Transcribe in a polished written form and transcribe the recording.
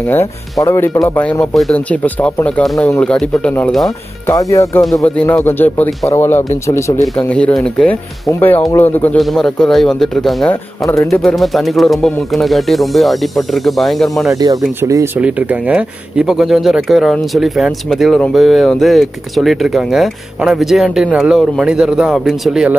படவெடிப்பெல்லாம் பயங்கரமாக போயிட்டு இருந்துச்சு. இப்போ ஸ்டாப் பண்ண காரணம் இவங்களுக்கு அடிபட்டனால தான். காவியாவுக்கு வந்து பார்த்தீங்கன்னா கொஞ்சம் இப்போதைக்கு பரவாயில்ல அப்படின்னு சொல்லியிருக்காங்க ஹீரோயினுக்கு. மும்பை அவங்களும் வந்து கொஞ்சம் கொஞ்சமாக ரெக்கவர் ஆகி வந்துட்டு இருக்காங்க. ஆனால் ரெண்டு பேருமே தண்ணிக்குள்ளே ரொம்ப முக்குன காட்டி ரொம்ப அடிபட்டிருக்கு, பயங்கரமான அடி அப்படின்னு சொல்லிட்டு இருக்காங்க. இப்போ கொஞ்சம் கொஞ்சம் ரெக்கவர் ஆகணும்னு சொல்லி ஃபேன்ஸ் மத்தியில் ரொம்பவே வந்து சொல்லிட்டு இருக்காங்க. ஆனால் விஜய் ஆண்டனி நல்ல ஒரு மனிதர் தான் அப்படின்னு சொல்லி எல்லா